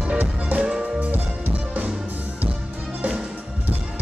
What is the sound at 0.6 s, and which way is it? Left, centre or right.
Music, centre.